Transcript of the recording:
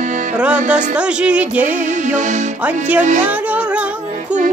Radasta žydėjo ant Janelio rankų.